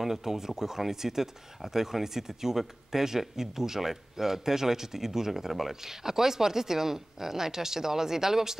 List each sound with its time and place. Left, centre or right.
0.0 s a man's voice: centre